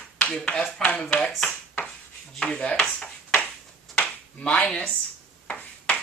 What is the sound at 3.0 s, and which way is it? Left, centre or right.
Ping, centre.